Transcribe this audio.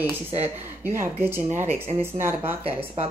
She said, you have good genetics, and it's not about that. It's about